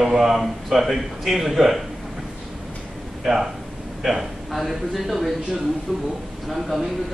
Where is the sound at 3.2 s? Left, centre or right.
Centre.